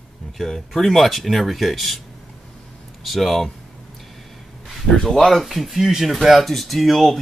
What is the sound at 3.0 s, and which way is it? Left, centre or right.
Speech, centre.